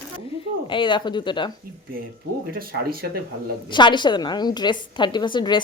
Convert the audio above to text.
এই দেখো জুতোটা। কি ব্যাপক, এটা শাড়ির সাথে ভালো লাগবে। শাড়ির সাথে না, আমি ড্রেস, 31-এর ড্রেস।